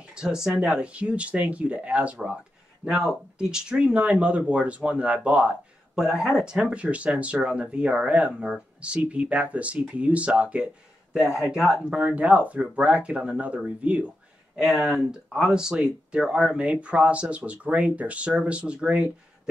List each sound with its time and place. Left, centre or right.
0.1 s speech: centre
3.3 s speech: centre
5.9 s speech: centre; by 10.7 s right
11.5 s speech: centre
12.0 s speech: right
14.6 s speech: centre
16.5 s speech: right